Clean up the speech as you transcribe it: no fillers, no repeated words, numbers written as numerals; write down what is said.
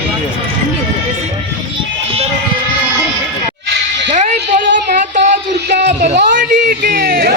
జై బోలో మాతా దుర్గా భవానీకి.